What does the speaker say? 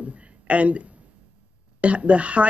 And the high